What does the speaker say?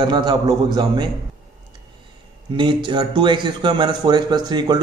करना था आप लोगों को एग्जाम में। 2x² minus 4x plus 3 equal to।